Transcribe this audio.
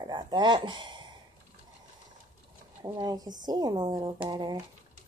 About that. And I can see him a little better.